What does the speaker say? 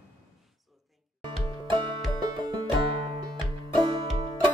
So thank you.